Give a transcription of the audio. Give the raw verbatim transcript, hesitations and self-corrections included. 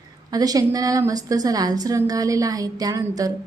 आता शेंगदाण्याला मस्त असा लालसर रंग आलेला आहे. त्यानंतर.